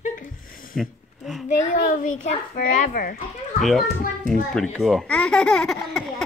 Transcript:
This video will be kept forever. Yep, it's pretty cool.